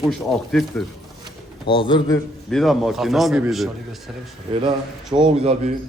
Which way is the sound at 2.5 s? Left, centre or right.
Centre.